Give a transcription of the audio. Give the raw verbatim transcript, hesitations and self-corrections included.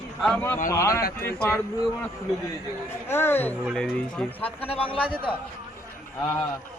বলে দিয়েছি। সাতখানে বাংলা আছে তো। হ্যাঁ।